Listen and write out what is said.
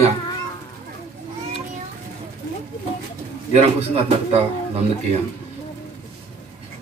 Iarangko sing·atna gita namnikenga.